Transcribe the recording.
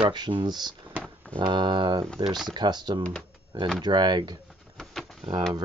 Instructions. There's the custom and drag.